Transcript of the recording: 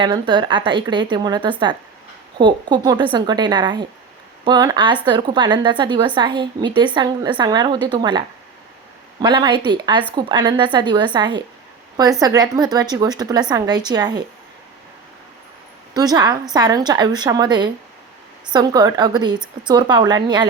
त्यानंतर आता इकडे ते म्हणत असतात, हो, खूप मोठं संकट येणार आहे, पण आज तर खूप आनंदाचा दिवस आहे. मी तेच सांगणार होते तुम्हाला. मला माहिती आज खूप आनंदाचा दिवस आहे, पण सगळ्यात महत्त्वाची गोष्ट तुला सांगायची आहे. तुझ्या सारंगच्या आयुष्यामध्ये संकट अगदीच चोर पावलांनी आलं.